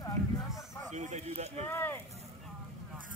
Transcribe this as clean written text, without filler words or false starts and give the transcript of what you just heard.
As soon as they do that move.